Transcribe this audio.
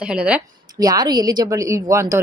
ಹೇಳಿದ್ರೆ, ಯಾರು ಎಲಿಜಿಬಲ್ ಇಲ್ವೋ ಅಂಥವ್ರು.